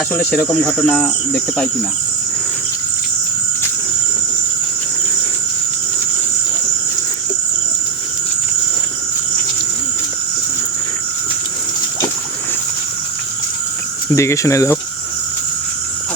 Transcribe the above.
আসলে সেরকম ঘটনা দেখতে পাই কিনা। দেখে শুনে যাও।